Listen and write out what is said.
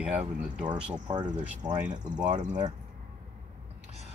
Have in the dorsal part of their spine at the bottom there.